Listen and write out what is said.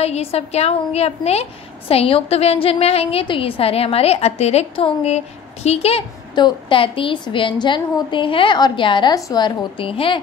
ये सब क्या होंगे? अपने संयुक्त व्यंजन में आएंगे, तो ये सारे हमारे अतिरिक्त होंगे। ठीक है, तो 33 व्यंजन होते हैं और 11 स्वर होते हैं।